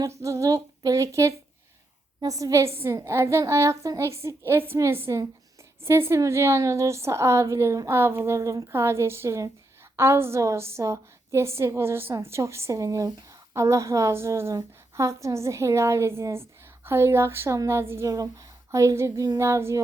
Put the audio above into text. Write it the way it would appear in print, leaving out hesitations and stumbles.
Mutluluk, bereket nasip etsin. Elden ayaktan eksik etmesin. Sesimi duyan olursa abilerim, ablalarım, kardeşlerim, az da olsa destek olursanız çok sevinirim. Allah razı olsun. Hakkınızı helal ediniz. Hayırlı akşamlar diliyorum. Hayırlı günler diliyorum.